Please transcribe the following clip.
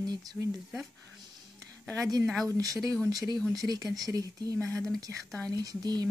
نيت زوين بزاف. غادي نعاود نشريه ونشريه ونشريه، كنشريه ديما، هذا ما كيخطانيش ديما.